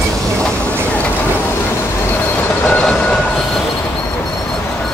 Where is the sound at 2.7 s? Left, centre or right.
Left.